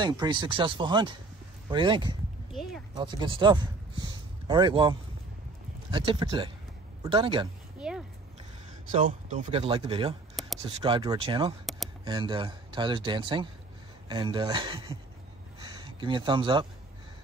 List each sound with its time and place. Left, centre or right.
0.0 s speech: centre
2.5 s speech: centre
3.0 s speech: centre
8.9 s speech: right
10.4 s a sound: centre
10.8 s speech: centre